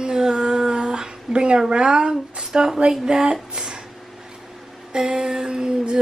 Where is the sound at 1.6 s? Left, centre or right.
Right.